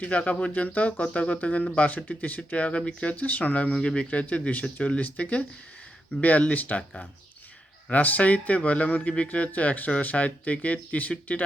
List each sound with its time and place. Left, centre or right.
0.0 s speech: left